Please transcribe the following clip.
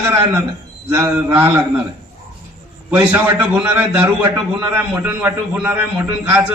राहा लागणार आहे. पैसा वाटप होणार आहे, दारू वाटप होणार आहे, मटण वाटप होणार आहे. मटण खायचं.